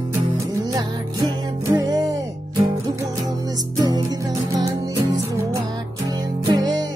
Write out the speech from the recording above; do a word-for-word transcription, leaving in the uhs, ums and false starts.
And I can't be the one that's begging on my knees. No, I can't be.